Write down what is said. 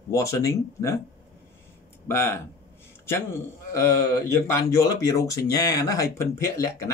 Worsening ណា។ បាទ អញ្ចឹងយើងបានយល់ពីរោគសញ្ញាណា ហើយភិនភាគលក្ខណៈ។